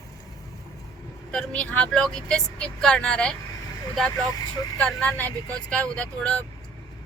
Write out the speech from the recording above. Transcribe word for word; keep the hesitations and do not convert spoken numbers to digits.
तर मी हा ब्लॉग इथे स्किप करणार आहे. उद्या ब्लॉग शूट करणार नाही, because काय उद्या थोडं.